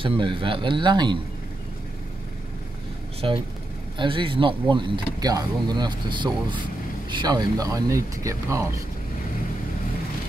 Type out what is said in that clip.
To move out the lane. So as he's not wanting to go, I'm going to have to sort of show him that I need to get past.